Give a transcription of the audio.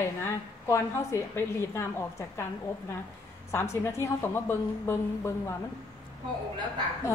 นะ ก่อนเฮาสิไปรีดน้ำออกจากการอบนะ 30 นาทีเฮาต้องมาเบิ่งว่ามัน พออบแล้วตาก